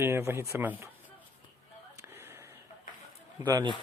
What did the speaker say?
Ваги цементу. Далі.